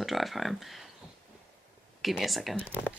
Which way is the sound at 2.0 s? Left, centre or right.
Centre.